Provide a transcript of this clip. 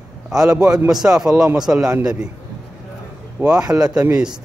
على بعد مسافة، اللهم صل على النبي. وأحلى تميس.